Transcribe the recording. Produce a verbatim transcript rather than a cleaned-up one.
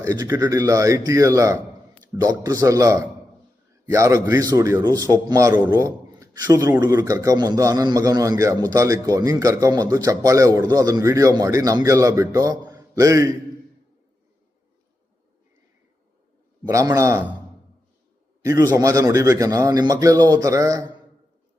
Educated ಇಲ್ಲ, I T ಅಲ್ಲ, doctors ಅಲ್ಲ. ಯಾರೋ ಗ್ರೀಸ್ ಹೊಡಿಯೋರು, ಸೊಪ್ಪು ಮಾರೋರು, ಶೂದ್ರ ಹುಡುಗರು ಕರ್ಕೊಂಬಂದು, ಆನಂದ್ ಮಗನೂ ಹಂಗೆ ಮುತಾಲಿಕ್ಕು, ನೀನು ಕರ್ಕೊಂಬಂದು ಚಪ್ಪಾಳೆ ಹೊಡೆದು ಅದನ್ನ ವಿಡಿಯೋ ಮಾಡಿ ನಮಗೆಲ್ಲ ಬಿಟ್ಟು, ಲೇ ಬ್ರಾಹ್ಮಣ, ಈಗಲೂ ಸಮಾಜ ನೋಡಿಬೇಕೇನೋ? ನಿಮ್ಮ ಮಕ್ಕಳೆಲ್ಲ ಹೋಗ್ತಾರೆ.